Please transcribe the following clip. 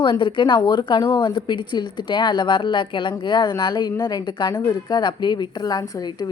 வந்திருக்கு. நான் ஒரு கணுவை வந்து பிடிச்சு இழுத்துட்டேன், அதில் வரல கிழங்கு. அதனால் இன்னும் 2 கணுவு இருக்குது, அதை அப்படியே விட்டுறலான்னு சொல்லிட்டு.